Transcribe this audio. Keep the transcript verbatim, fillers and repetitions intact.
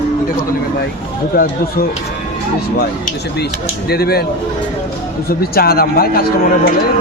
দুটো কত নেবে ভাই? দুটা দুশো বিশ ভাই। দুশো বিশ দিয়ে দিবেন? দুশো বিশ চা দাম ভাই, কাস্টমারে বলে।